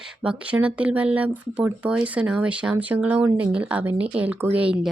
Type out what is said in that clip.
ഭക്ഷണത്തിൽ വല്ല ഫുഡ് പോയ്സണോ വിഷാംശങ്ങളോ ഉണ്ടെങ്കിൽ അവന് ഏൽക്കുകയില്ല.